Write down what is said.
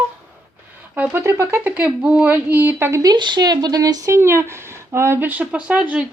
По три пакетики, бо і так більше буде насіння, більше посаджу.